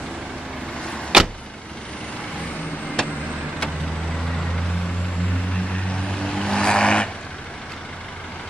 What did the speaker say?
(no speech)